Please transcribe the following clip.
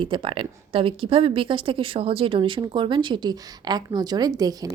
দিতে পারেন। তবে কিভাবে বিকাশ থেকে সহজেই ডোনেশন করবেন সেটি এক নজরে দেখে নিন।